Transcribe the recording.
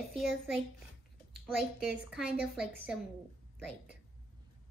It feels like there's kind of like some like.